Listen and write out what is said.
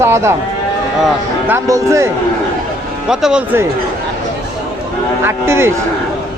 দাম। দাম বলছে? কত বলছে? 38।